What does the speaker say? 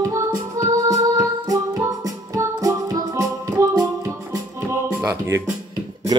Da, e greu.